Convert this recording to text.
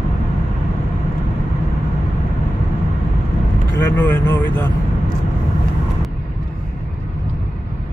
Krenuo je novi dan.